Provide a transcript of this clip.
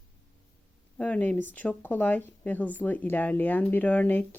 Örneğimiz çok kolay ve hızlı ilerleyen bir örnek.